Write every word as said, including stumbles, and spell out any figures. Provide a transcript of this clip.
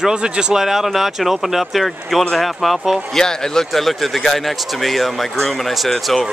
Rosa just let out a notch and opened up there going to the half mile pole? Yeah, I looked, I looked at the guy next to me, uh, my groom, and I said, it's over.